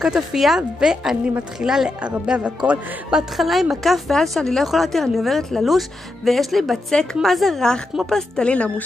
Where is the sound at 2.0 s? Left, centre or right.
Right.